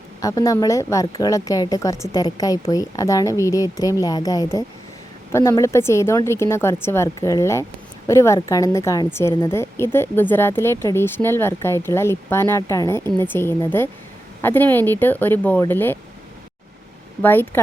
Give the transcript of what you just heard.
അപ്പം നമ്മൾ വർക്കുകളൊക്കെ ആയിട്ട് കുറച്ച് തിരക്കായിപ്പോയി, അതാണ് വീഡിയോ ഇത്രയും ലാഗായത്. അപ്പം നമ്മളിപ്പോൾ ചെയ്തുകൊണ്ടിരിക്കുന്ന കുറച്ച് വർക്കുകളിലെ ഒരു വർക്കാണിന്ന് കാണിച്ചു തരുന്നത്. ഇത് ഗുജറാത്തിലെ ട്രഡീഷണൽ വർക്കായിട്ടുള്ള ലിപ്പാനാട്ടാണ് ഇന്ന് ചെയ്യുന്നത്. അതിന് വേണ്ടിയിട്ട് ഒരു ബോർഡിൽ വൈറ്റ്